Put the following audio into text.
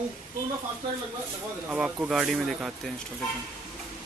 अब आपको गाड़ी में दिखाते हैं इंस्टॉलेशन।